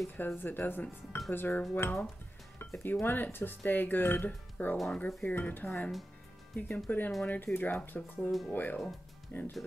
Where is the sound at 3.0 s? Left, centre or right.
Left.